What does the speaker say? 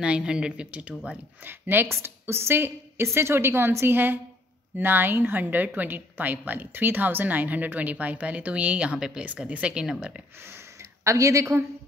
952 वाली। नेक्स्ट उससे इससे छोटी कौन सी है? 925 वाली, 3925 वाली, तो ये यहाँ पे प्लेस कर दी सेकेंड नंबर पे। अब ये देखो।